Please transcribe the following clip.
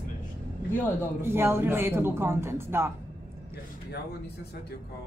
Bilo je dobro. Jel, relatable content, da. Ja ovo nisam shvatio kao.